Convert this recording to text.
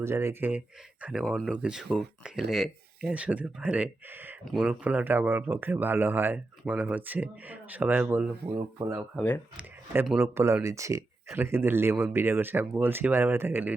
রোজা রেখে এখানে অন্য কিছু খেলে গ্যাস হতে পারে। মোরগ পোলাওটা আমার পক্ষে ভালো হয় মনে হচ্ছে। সবাই বললো মোরগ পোলাও খাবে, তাই মোরগ পোলাও নিচ্ছি। এখানে কিন্তু লেমন ভিডিও করছে, আমি বলছি বারবার তাকে।